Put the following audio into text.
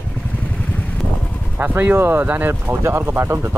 खासमा यो जाने ठाउँ चाहिँ अर्को बाटो पनि छ।